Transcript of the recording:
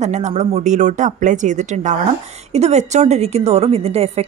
തന്നെ നമ്മൾ മുടിയിലോട്ട് അപ്ലൈ ചെയ്തിട്ടുണ്ടാവണം. ഇത് വെച്ചോണ്ടിരിക്കും തോറും ഇതിന്റെ എഫക്റ്റ്